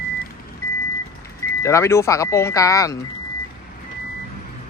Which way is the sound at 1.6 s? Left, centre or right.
Centre.